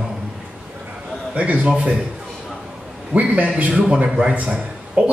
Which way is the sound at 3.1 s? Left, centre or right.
Right.